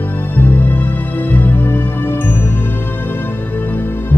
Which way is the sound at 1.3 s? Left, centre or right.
Left.